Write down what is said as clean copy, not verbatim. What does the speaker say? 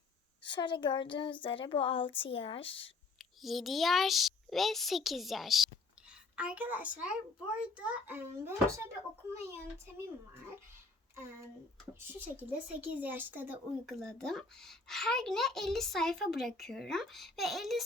Şöyle gördüğünüz üzere bu 6 yaş, 7 yaş ve 8 yaş. Arkadaşlar, bu arada benim şöyle bir okuma yöntemim var. Şu şekilde 8 yaşta da uyguladım. Her güne 50 sayfa bırakıyorum ve 50